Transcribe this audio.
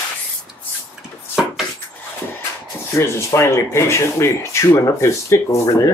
Grizz is finally patiently chewing up his stick over there.